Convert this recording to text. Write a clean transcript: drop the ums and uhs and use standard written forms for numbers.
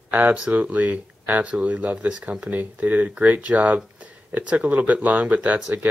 Absolutely, absolutely love this company. They did a great job. It took a little bit long, but that's, again,